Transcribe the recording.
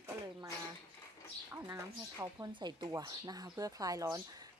ก็เลยมา เอาน้ำให้เขาพ่นใส่ตัวนะคะ เพื่อคลายร้อน